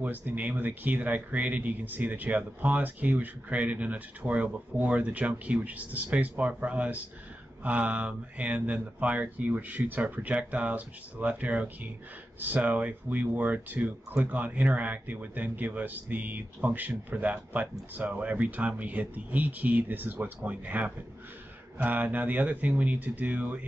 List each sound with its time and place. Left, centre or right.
0.0 s speech: right